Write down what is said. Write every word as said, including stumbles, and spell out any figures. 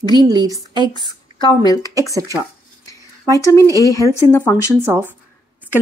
Green leaves, eggs, cow milk, et cetera. Vitamin A helps in the functions of